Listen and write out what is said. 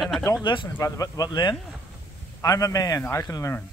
And I don't listen, but Lynn, I'm a man. I can learn.